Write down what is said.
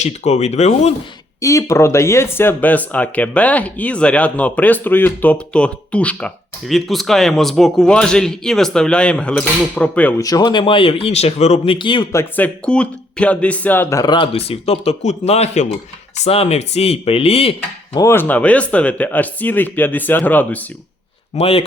Щітковий двигун і продається без АКБ і зарядного пристрою, тобто тушка. Відпускаємо з боку важіль і виставляємо глибину пропилу. Чого немає в інших виробників, так це кут 50 градусів, тобто кут нахилу саме в цій пилі можна виставити аж цілих 50 градусів. Має